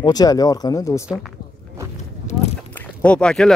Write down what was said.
Ochaylik orqani, do'stim. Xo'p, akalar.